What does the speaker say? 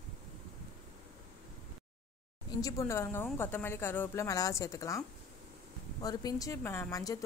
இஞ்சி பூண்டு வதங்கவும் கொத்தமல்லி, கருவேப்பிலை, மிளகா சேர்த்துக்கலாம். ஒரு பிஞ்சு மஞ்சள்.